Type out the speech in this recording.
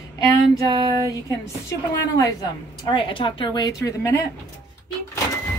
And you can super lanolize them. All right, I talked our way through the minute. Beep.